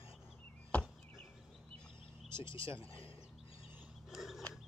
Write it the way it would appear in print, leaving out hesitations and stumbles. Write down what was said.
67.